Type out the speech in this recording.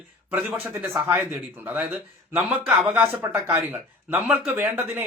പ്രതിപക്ഷത്തിന്റെ സഹായം തേടിയിട്ടുണ്ട്. അതായത് നമുക്ക് അവകാശപ്പെട്ട കാര്യങ്ങൾ, നമ്മൾക്ക് വേണ്ടതിനെ.